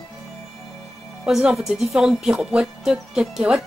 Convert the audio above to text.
Ouais, c'est ça, en fait, c'est différentes pirouettes, cacahuètes.